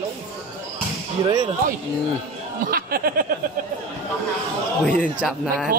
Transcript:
យរេ វាចាប់ណា។